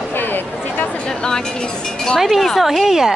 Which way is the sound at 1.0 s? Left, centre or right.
Centre.